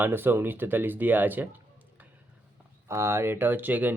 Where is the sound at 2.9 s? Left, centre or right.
Right.